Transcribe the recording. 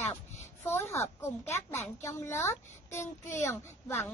Phối hợp cùng các bạn trong lớp tuyên truyền, vận.